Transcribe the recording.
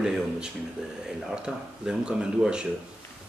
Lejon më çmimet e larta dhe unë kam menduar që.